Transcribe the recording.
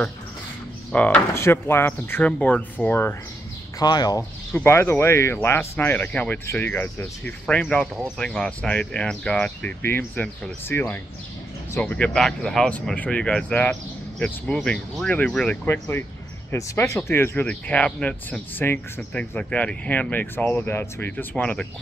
Shiplap and trim board for Kyle, who, by the way, last night, I can't wait to show you guys this. He framed out the whole thing last night and got the beams in for the ceiling. So when we get back to the house, I'm going to show you guys that. It's moving really, really quickly. His specialty is really cabinets and sinks and things like that. He hand makes all of that, so he just wanted the